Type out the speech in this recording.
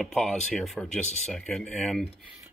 Pause here for just a second and